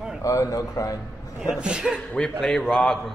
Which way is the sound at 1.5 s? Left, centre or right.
Centre.